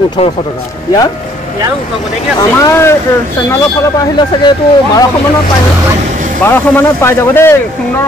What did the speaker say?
1800 টকা। ইয়াৰ ইয়াৰো 1800 টকা। আমাৰ চেনেলৰ ফালৰ পৰা আহিলে চাগে এইটো 1200 মানত পাই, 1200 মানত পাই যাব দেই। সুন্দৰ।